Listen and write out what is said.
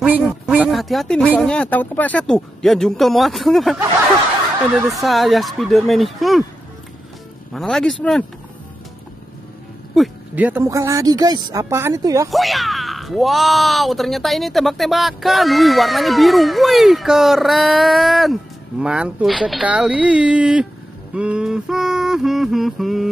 Wing, wing. Hati-hati nih, soalnya takut kepleset tuh. Dia jungkel mau teman-teman. Ada saya Spiderman nih. Mana lagi sebenarnya? Wih, dia temukan lagi guys. Apaan itu ya? Wow, ternyata ini tembak-tembakan. Wih, warnanya biru. Wih, keren. Mantul sekali.